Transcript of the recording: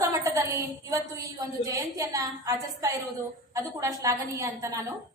ಮಟ್ಟದಲ್ಲಿ ಇವತ್ತು ಈ ಒಂದು ಜಯಂತಿಯನ್ನ ಆಚರಿಸ್ತಾ ಇರುವುದು ಅದು ಕೂಡ ಶ್ಲಾಘನೀಯ ಅಂತ ನಾನು.